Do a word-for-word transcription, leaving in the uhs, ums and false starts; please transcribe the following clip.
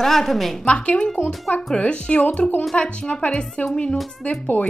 Ah, também. Marquei um encontro com a crush e outro contatinho apareceu minutos depois.